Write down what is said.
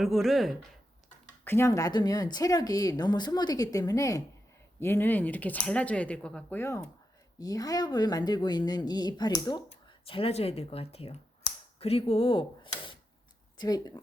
얼굴을 그냥 놔두면 체력이 너무 소모되기 때문에 얘는 이렇게 잘라줘야 될 것 같고요. 이 하엽을 만들고 있는 이 이파리도 잘라줘야 될 것 같아요. 그리고 제가